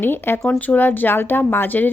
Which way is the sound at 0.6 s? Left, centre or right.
Left.